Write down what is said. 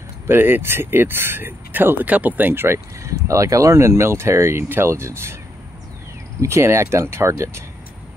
But it's a couple things, right? Like I learned in military intelligence, we can't act on a target.